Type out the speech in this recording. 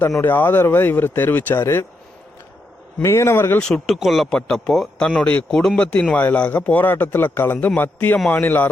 தன்னுடைய ஆதரவை இவர் தெரிவித்தார். மீனவர்கள் சுட்டு கொல்லப்பட்டப்போ தன்னுடைய குடும்பத்தின் வாயிலாக போராட்டத்தில் கலந்து மத்திய மாநில.